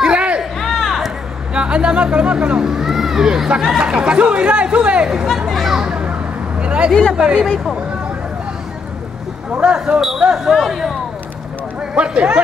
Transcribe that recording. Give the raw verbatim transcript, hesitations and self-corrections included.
Israel. Ya, anda, márcalo, márcalo. Muy bien, saca, saca, saca. Sube, Israel, sube. Israel, dila para arriba, hijo. Los brazos, los brazos. Fuerte, fuerte.